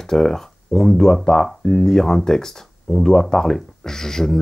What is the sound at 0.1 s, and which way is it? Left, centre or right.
Speech, centre.